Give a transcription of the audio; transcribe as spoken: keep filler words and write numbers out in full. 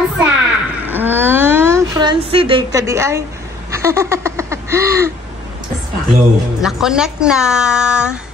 Mm, Francie, day ka di ay. Hello. Na-connect na.